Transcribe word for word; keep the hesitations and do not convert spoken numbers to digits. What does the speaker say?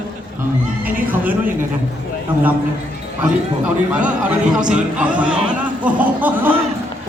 เออ อันนี้เขาเอิ้นว่าอย่างไงนะดำๆเนี่ย เอาดิเอาดิเออเอาดิเอาสิ เอาไป นะ โอ้โห